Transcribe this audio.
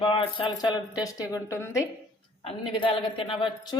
చాలా చాలా టేస్టీగా ఉంటుంది. అన్ని విధాలుగా తినవచ్చు.